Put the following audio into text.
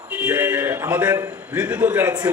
যে আমাদের বিরোধী দল যারা ছিল।